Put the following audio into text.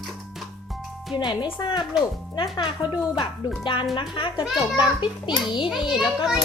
อยู่ไหนไม่ทราบลูก หน้าตาเขาดูแบบดุดันนะคะ กระจกดำปิดปีนี่แล้วก็มี